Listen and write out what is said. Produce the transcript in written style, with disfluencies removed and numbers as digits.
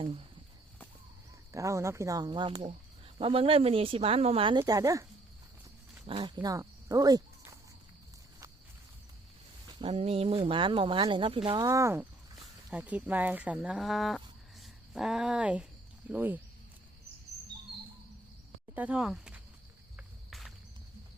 ก็เอาเนาะพี่น้องมาบ่มาเบิ่งเลยมื้อนี้สิหมานบ่หมานเด้อจ้าเด้อ มาพี่น้องอุ้ย มันมีมือหมานบ่หมานเลยเนาะพี่น้อง ถ้าคิดมาอย่างสันเนาะ ไป ลุย ตาทอง